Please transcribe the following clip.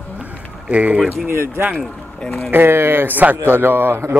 Como el yin y el yang. Exacto,